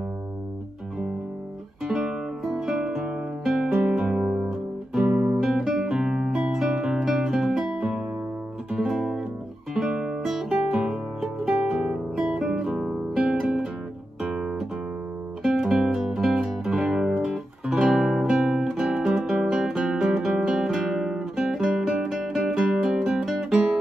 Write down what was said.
(no speech)